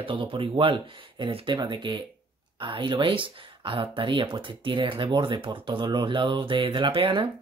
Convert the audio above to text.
Todo por igual en el tema de que, ahí lo veis, adaptaría, pues tiene reborde por todos los lados de la peana.